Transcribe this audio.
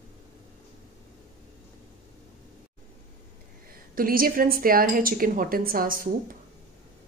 तो लीजिए फ्रेंड्स, तैयार है chicken hot and sour soup.